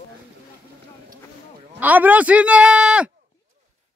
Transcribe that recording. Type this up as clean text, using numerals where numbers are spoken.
Ja, bra, Synne!